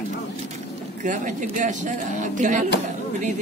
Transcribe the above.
Gak aja biasa. Gak.